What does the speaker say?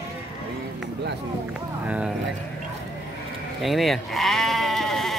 Ini 16. Nah. Yang ini ya?